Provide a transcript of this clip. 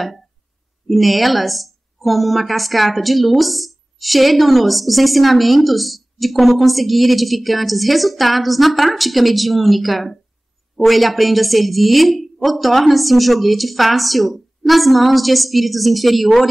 E nelas, como uma cascata de luz, chegam-nos os ensinamentos de como conseguir edificantes resultados na prática mediúnica. Ou ele aprende a servir, ou torna-se um joguete fácil nas mãos de espíritos inferiores.